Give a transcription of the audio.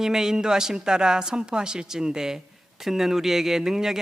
인도하심 따라 선포하실진대 듣는 우리에게 능력의